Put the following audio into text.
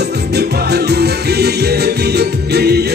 Співають Києві, Києві.